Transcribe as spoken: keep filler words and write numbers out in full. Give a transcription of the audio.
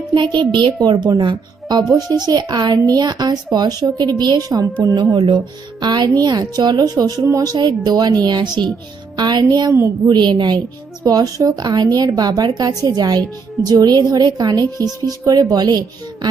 আপনাকে বিয়ে করব না। অবশেষে আর্নিয়া আর স্পর্শকের বিয়ে সম্পূর্ণ হলো। আর্নিয়া, চলো শ্বশুরমশাইয়ের দোয়া নিয়ে আসি। আর্নিয়া মুখ ঘুরিয়ে নেয়। স্পর্শক আর্নিয়ার বাবার কাছে যায়, জড়িয়ে ধরে কানে ফিসফিস করে বলে।